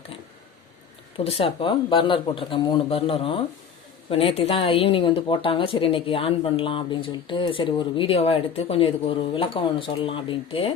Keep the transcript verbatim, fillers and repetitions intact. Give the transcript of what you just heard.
புதுசாக இப்போ பர்னர் போட்டிருக்கேன், மூணு பர்னரும். இப்போ நேற்று தான் ஈவினிங் வந்து போட்டாங்க. சரி, இன்றைக்கி ஆன் பண்ணலாம் அப்படின்னு சொல்லிட்டு, சரி ஒரு வீடியோவாக எடுத்து கொஞ்சம் இதுக்கு ஒரு விளக்கம் ஒன்று சொல்லலாம் அப்படின்ட்டு.